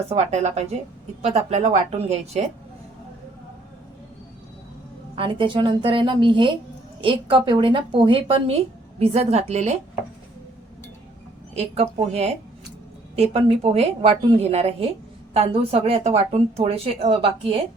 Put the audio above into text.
असं वाटायला पाहिजे, इतपत आपल्याला वाटून घ्यायचे आहेत. आणि त्याच्यानंतर आहे ना, मी हे 1 कप एवढे ना पोहे पण मी भिजत घातलेले, 1 कप पोहे आहेत, ते पण मी पोहे वाटून घेणार आहे. तांदूळ सगळे आता वाटून थोडेसे बाकी आहे.